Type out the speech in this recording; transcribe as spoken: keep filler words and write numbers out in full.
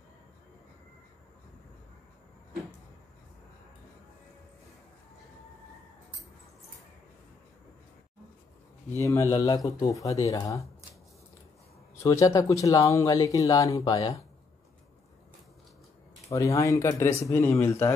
ये मैं लल्ला को तोहफा दे रहा। सोचा था कुछ लाऊंगा लेकिन ला नहीं पाया। और यहाँ इनका ड्रेस भी नहीं मिलता है।